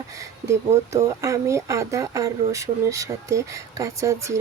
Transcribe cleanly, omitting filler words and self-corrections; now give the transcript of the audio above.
দেব। তো আমি আদা আর রসুনের সাথে কাঁচা জিরা।